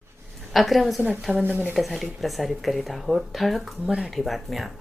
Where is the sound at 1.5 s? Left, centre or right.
Right.